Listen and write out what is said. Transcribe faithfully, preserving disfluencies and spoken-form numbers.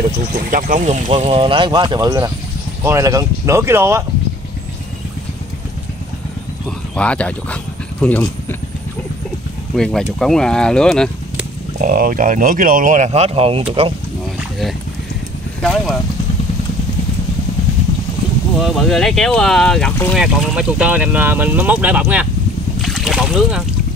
Được chuột chóc cống dùng con nái quá trời bự rồi nè. Con này là gần nửa kilo á. Quá trời chuột cống nhum. Nguyên vài chục cống lứa nữa. Ôi trời, nửa kilo luôn rồi nè, hết hồn chuột cống. Rồi, cái mà. Bự lấy kéo gọc luôn nha, còn mấy chuột tơ này mà mình mới móc để bọc nha. Để bọc nướng nha.